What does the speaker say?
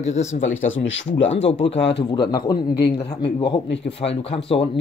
Gerissen, weil ich da so eine schwule Ansaugbrücke hatte, wo das nach unten ging. Das hat mir überhaupt nicht gefallen. Du kamst da unten